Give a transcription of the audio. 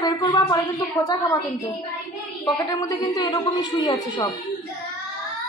বের করবা, পরে কিন্তু খোঁচা খাবা কিন্তু। পকেটের মধ্যে কিন্তু এরকমই সুই আছে সব।